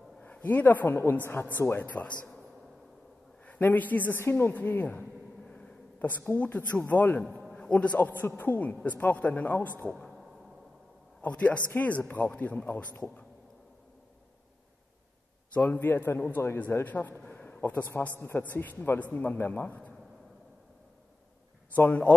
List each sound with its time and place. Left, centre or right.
0.2 s a sound: left
0.8 s speech: left; by 2.4 s centre
3.4 s a man's voice: left
4.6 s a man's voice: left
11.1 s a man's voice: left
15.5 s a man's voice: left
17.3 s a sound: centre
17.6 s a man's voice: left
21.7 s a man's voice: left